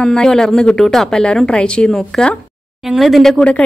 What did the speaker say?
നന്നായി ഉലർന്ന് കിട്ടും കേട്ടോ. അപ്പോൾ എല്ലാവരും ട്രൈ ചെയ്ത് നോക്കുക. ഞങ്ങൾ ഇതിന്റെ കൂടെ